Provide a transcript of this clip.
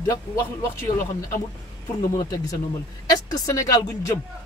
Def wax ci yow loo xam ne amul pour nga mën a teggi sa nombal. Est-ce que Sénégal guñ jëm?